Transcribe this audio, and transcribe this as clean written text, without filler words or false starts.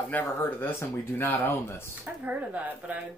I've never heard of this, and we do not own this. I've heard of that, but I